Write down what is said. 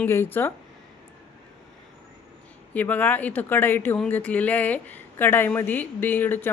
घ्यायचं. हे बघा, इथं कढाई ठेवून घेतलेली आहे. कढाईमध्ये 1.5